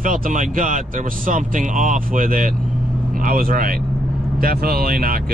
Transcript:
Felt in my gut there was something off with it. I was right. Definitely not good.